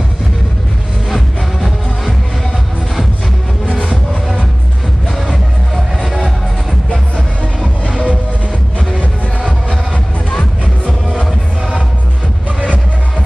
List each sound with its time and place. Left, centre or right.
1.1 s music: centre
7.8 s music: right